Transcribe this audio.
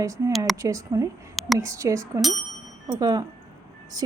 రైస్ని యాడ్ చేసుకొని మిక్స్ చేసుకొని ఒక.